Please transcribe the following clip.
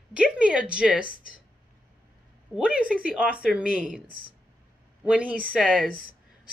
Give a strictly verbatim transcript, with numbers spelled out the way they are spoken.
Give me a gist. What do you think the author means when he says,